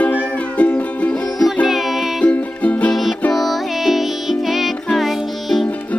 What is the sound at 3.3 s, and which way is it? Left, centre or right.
Music, centre.